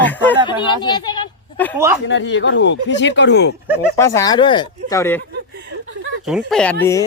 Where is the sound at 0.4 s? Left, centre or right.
Centre.